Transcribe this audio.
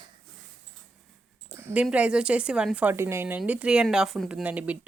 దీని ప్రైస్ వచ్చేసి 149 అండి. 3.5 ఉంటుందండి బిట్.